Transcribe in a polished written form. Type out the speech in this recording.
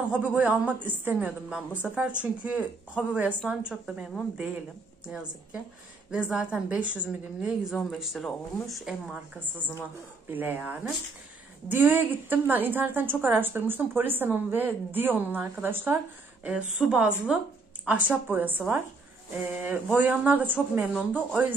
Hobi boya almak istemiyordum ben bu sefer. Çünkü hobi boyasından çok da memnun değilim. Ne yazık ki. Ve zaten 500 milimliğe 115 lira olmuş. En markasızını bile yani. Dio'ya gittim. Ben internetten çok araştırmıştım. Polisa'nın ve Dio'nun arkadaşlar su bazlı ahşap boyası var. Boyayanlar da çok memnundu. O yüzden